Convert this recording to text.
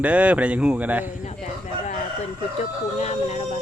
เด้อ ผู้ใดอยากฮู้ก็ได้ โดยเนาะ ก็แบบว่าเพิ่นผู้จบผู้งามหั้นนะเนาะ บ่า